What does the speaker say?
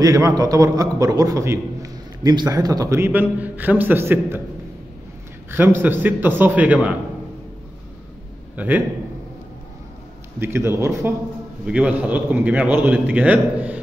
دي يا جماعة تعتبر أكبر غرفة فيهم، دي مساحتها تقريبا 5 في 6، 5 في 6 صافي يا جماعة. اهي دي كده الغرفة، بجيبها لحضراتكم من جميع برضو الاتجاهات.